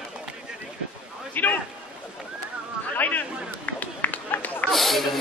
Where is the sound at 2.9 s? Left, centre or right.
Left.